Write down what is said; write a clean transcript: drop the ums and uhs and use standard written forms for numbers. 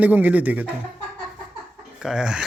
निघून गेली होती का तू? काय?